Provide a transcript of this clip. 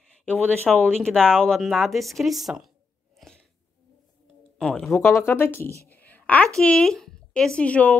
Eu vou deixar o link da aula na descrição. Olha, vou colocando aqui. Aqui, esse jogo.